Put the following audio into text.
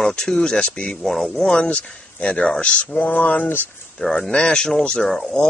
102s, SB 101s, and there are Swans, there are Nationals, there are all